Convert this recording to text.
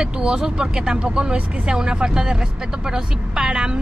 Respetuosos, porque tampoco no es que sea una falta de respeto, pero sí para